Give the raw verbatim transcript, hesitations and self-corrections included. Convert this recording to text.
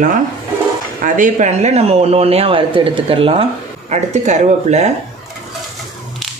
அதே பேனில் நம்ம ஒன்று ஒன்றையாக வறுத்து எடுத்துக்கலாம். அடுத்து கருவேப்பிலை.